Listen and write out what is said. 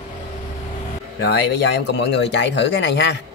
Rồi bây giờ em cùng mọi người chạy thử cái này ha.